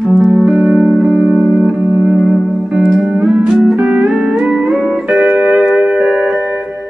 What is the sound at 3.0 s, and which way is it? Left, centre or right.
Music, centre.